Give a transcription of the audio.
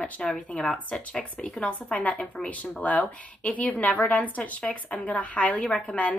Much know everything about Stitch Fix, but you can also find that information below. If you've never done Stitch Fix, I'm gonna highly recommend.